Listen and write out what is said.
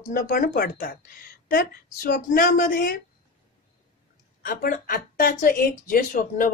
पण पडतात. तर स्वप्नामध्ये आपण आत्ताचं एक जे स्वप्न.